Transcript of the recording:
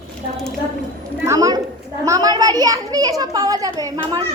মামার বাড়ি আসলেই এসব পাওয়া যাবে। মামার।